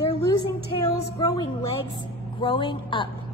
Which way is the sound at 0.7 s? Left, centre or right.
Centre.